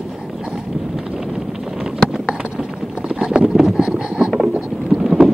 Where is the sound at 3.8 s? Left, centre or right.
Right.